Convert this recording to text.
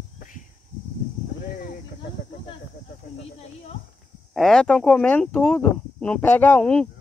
É, estão comendo tudo. Não pega um.